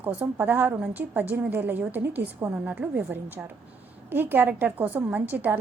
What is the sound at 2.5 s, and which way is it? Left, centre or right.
A woman's voice, right.